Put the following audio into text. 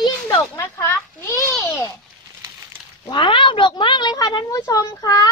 ยิ่งดกนะคะ นี่ ว้าว ดกมากเลยค่ะท่านผู้ชมคะ